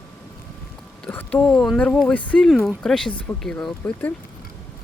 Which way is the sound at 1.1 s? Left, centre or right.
Centre.